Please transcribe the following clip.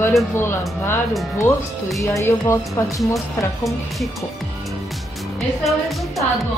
Agora eu vou lavar o rosto e aí eu volto para te mostrar como que ficou. Esse é o resultado,